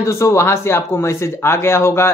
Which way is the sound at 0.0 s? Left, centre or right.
Left.